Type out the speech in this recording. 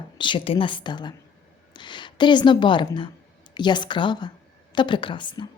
що ти настала. Ти різнобарвна, яскрава та прекрасна.